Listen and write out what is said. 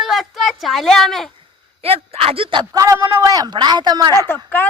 તો ચાલે અમે. એ આજુ તબકારો મને હોય સંભળાય તમારા. ધબકારા.